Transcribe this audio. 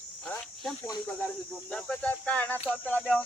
હા? કેમ પાણી બગાડે છે ગોમમાં? સરપંચ સાહેબ, કાંઈ એના તો પેલા બે.